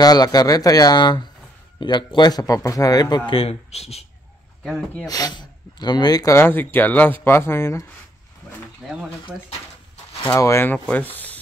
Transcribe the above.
La carreta ya cuesta para pasar ahí porque... ¿Qué aquí ya pasa? A mí casi que a las pasan, mira. Bueno, démosle pues. Está bueno pues.